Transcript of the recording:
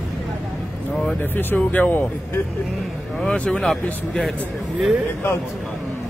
Nɔ, dɛn fil se wi gɛt wa. Nɔ se wi na pis wi gɛt.